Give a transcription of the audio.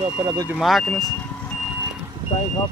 Operador de máquinas. Está aí já.